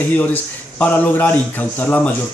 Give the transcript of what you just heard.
Regidores para lograr incautar la mayor